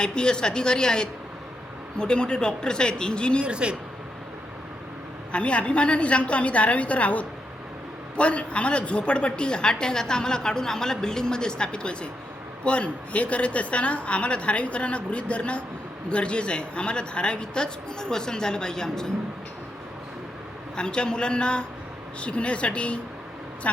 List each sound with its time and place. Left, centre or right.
0.0 s a woman's voice: centre
3.4 s speech: centre
5.3 s a woman's voice: centre
20.7 s a woman's voice: centre